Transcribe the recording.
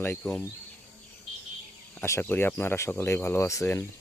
আলাইকুম। আশা করি আপনারা সকলেই ভালো আছেন।